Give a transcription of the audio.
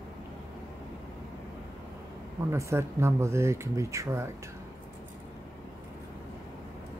Wonder if that number there can be tracked.